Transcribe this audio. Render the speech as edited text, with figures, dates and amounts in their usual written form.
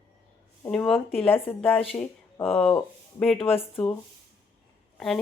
आणि मग तिलासुद्धा अशी भेटवस्तू. आणि.